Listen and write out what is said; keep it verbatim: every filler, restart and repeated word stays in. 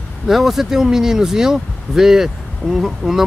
Né? Você tem um meninozinho, vê um, um